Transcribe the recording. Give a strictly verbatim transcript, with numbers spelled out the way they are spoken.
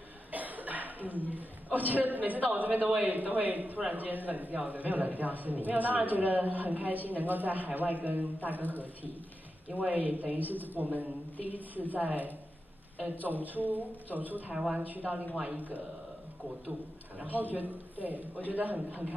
嗯，我觉得每次到我这边都会都会突然间冷掉的。没有冷掉，是你。没有，当然觉得很开心能够在海外跟大哥合体，因为等于是我们第一次在呃走出走出台湾，去到另外一个国度，然后觉得对我觉得很很开。